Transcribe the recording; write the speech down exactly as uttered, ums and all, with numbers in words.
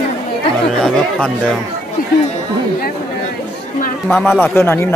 आरो फानदों। मा मा लाखो नानि?